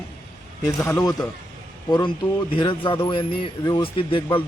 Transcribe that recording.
हे झालं होतं, परंतु धीरज जाधव यांनी व्यवस्थित देखभाल.